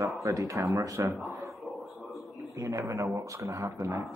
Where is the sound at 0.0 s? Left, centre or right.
Right.